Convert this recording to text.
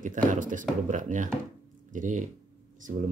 Kita harus tes dulu beratnya. Jadi sebelum